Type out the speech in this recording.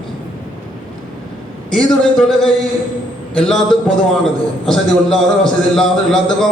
ஈதுடைய தொழுகை எல்லாத்துக்கும் பொதுவானது. வசதி உள்ளவர் வசதி இல்லாத எல்லாத்துக்கும்.